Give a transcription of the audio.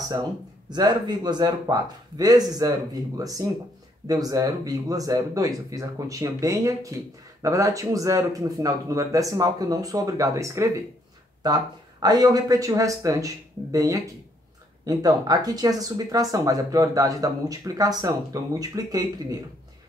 0,04 vezes 0,5 deu 0,02. Eu fiz a continha bem aqui. Na verdade, tinha um zero aqui no final do número decimal que eu não sou obrigado a escrever, tá? Aí eu repeti o restante bem aqui. Então, aqui tinha essa subtração, mas a prioridade é da multiplicação. Então, eu multipliquei primeiro.